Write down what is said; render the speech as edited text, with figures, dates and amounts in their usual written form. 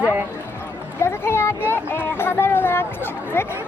Gazetelerde haber olarak çıktık.